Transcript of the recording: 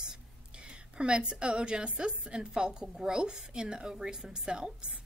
Promotes oogenesis and follicle growth in the ovaries themselves.